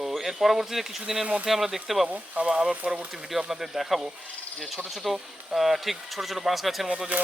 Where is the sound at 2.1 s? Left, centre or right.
Right.